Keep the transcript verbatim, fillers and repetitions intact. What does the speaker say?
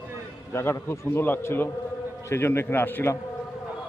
জায়গাটা খুব সুন্দর লাগছিল, সেই জন্য এখানে আসছিলাম।